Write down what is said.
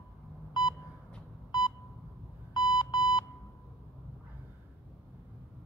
(no speech)